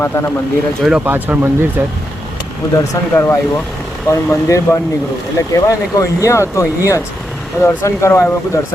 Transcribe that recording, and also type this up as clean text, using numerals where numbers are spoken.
માતાના મંદિરે. જોઈ લો, પાછળ મંદિર છે. હું દર્શન કરવા આવ્યો પણ મંદિર બંધ નીકળ્યું. એટલે કહેવાય ને કે હું અહીંયા હતો, અહીંયા જ હું દર્શન કરવા આવ્યો. દર્શન.